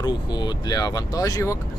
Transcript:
Руху для вантажівок.